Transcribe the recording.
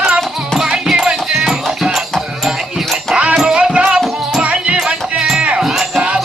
பூ வாங்கி வச்சேன். ரோசா பூ வாங்கி வச்சேன்.